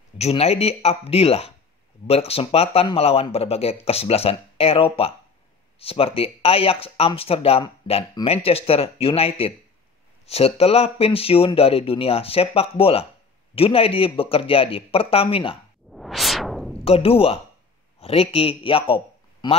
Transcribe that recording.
Junaidi Abdillah berkesempatan melawan berbagai kesebelasan Eropa seperti Ajax Amsterdam dan Manchester United. Setelah pensiun dari dunia sepak bola, Junaidi bekerja di Pertamina. Kedua, Ricky Yacob.